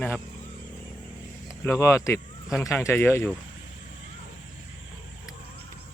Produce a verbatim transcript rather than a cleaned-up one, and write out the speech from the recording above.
นะครับ แล้วก็ติดค่อนข้างจะเยอะอยู่